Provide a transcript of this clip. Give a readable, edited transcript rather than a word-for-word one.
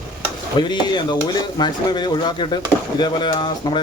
അപ്പോൾ ഇവർ ഈ എന്താ ഓയിൽ മാക്സിമം ഇവർ ഒഴിവാക്കിയിട്ട് ഇതേപോലെ നമ്മുടെ.